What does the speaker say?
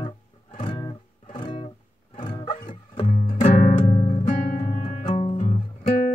(no speech)